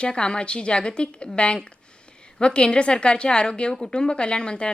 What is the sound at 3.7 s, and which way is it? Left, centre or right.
Speech, centre.